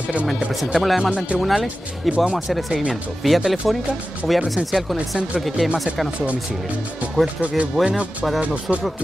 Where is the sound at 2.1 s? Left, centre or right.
Right.